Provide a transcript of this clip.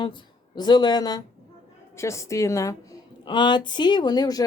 Зелена частина. А ці вони вже.